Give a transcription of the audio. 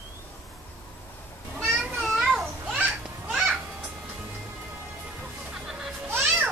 น้ำแล้วเนี่ย